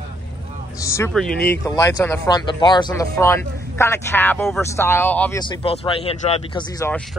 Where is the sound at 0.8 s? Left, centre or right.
Centre.